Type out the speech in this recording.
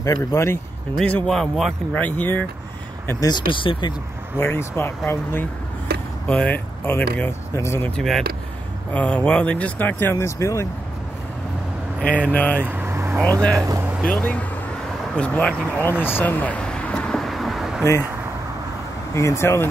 Everybody, the reason why I'm walking right here at this specific blurry spot probably, but oh, there we go. That doesn't look too bad. Well, they just knocked down this building, and all that building was blocking all this sunlight. You can tell that.